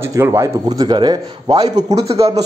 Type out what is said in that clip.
அஜித்கள் வாய்ப்பு கொடுத்துருக்காரு. வாய்ப்பு கொடுத்துருக்காருன்னு.